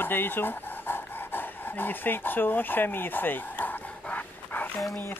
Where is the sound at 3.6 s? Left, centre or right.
Left.